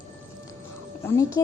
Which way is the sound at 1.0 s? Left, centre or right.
Centre.